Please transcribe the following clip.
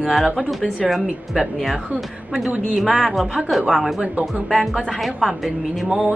้อแล้วก็ดูเป็นเซรามิกแบบเนี้ยคือมันดูดีมากแล้วถ้าเกิดวางไว้บนโต๊ะเครื่องแป้งก็จะให้ความเป็นมินิมอล